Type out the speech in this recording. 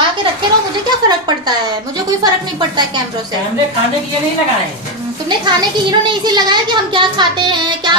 के रखे रहो, मुझे क्या फर्क पड़ता है, मुझे कोई फर्क नहीं पड़ता है कैमरों से। कैमरे खाने के लिए नहीं लगाए। तुमने खाने की इन्होंने इसी लगाया कि हम क्या खाते हैं क्या।